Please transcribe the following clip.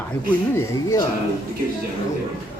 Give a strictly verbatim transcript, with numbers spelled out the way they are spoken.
알고 있는 얘기야. 잘 느껴지지 않으세요?